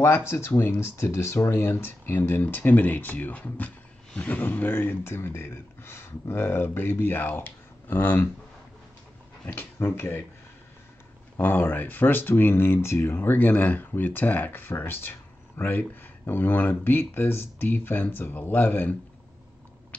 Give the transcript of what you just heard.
Flaps its wings to disorient and intimidate you. Very intimidated. Baby owl. Okay. All right. First we need to, we attack first, right? And we want to beat this defense of 11.